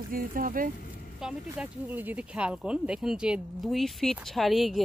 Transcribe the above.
দিয়ে দিতে হবে। টমেটো গাছগুলো যদি খেয়াল করুন, দেখেন যে 2 ফিট ছাড়িয়ে।